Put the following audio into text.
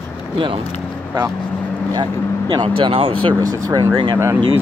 You know, well, yeah, you know, done all the service. It's rendering it unusable.